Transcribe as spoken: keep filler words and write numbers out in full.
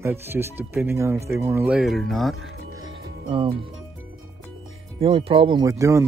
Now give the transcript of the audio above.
That's just depending on if they want to lay it or not. Um, the only problem with doing